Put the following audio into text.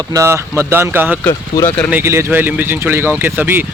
अपना मतदान का हक पूरा करने के लिए जो है लिम्बी चिंचोली गांव के सभी।